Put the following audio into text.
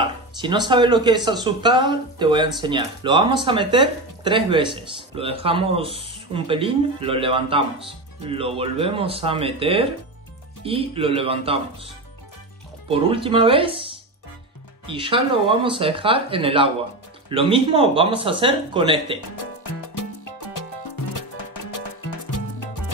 Si no sabes lo que es asustar, te voy a enseñar. Lo vamos a meter 3 veces. Lo dejamos un pelín, lo levantamos. Lo volvemos a meter y lo levantamos. Por última vez, y ya lo vamos a dejar en el agua. Lo mismo vamos a hacer con este.